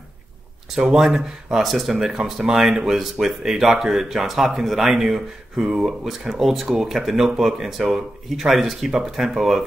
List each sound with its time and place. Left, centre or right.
0.7 s speech: centre
5.6 s speech: centre
5.9 s speech: centre